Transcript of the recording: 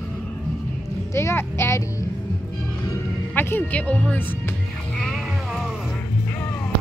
They got Eddie. I can't get over his.